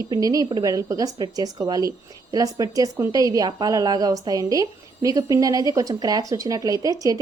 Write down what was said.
ఈ పిండిని ఇప్పుడు వెడల్పుగా స్ప్రెడ్ చేసుకోవాలి. ఇలా స్ప్రెడ్ చేసుకుంటే ఇవి అప్పాలలాగా వస్తాయండి. మీకు పిండి అనేది కొంచెం క్రాక్స్ వచ్చినట్లయితే చేతి